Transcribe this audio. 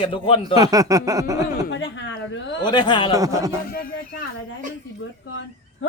ทุกคนตัว เขาได้หาเราเด้อ โอ้ได้หาแล้ว เยอะเยอะเยอะจ้าอะไรได้มันสิเบิดก่อน